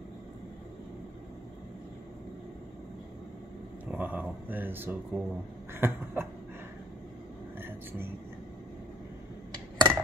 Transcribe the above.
Wow, that is so cool. That's neat.